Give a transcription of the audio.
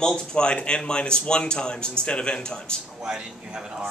Multiplied n minus 1 times instead of n times. Why didn't you have an R?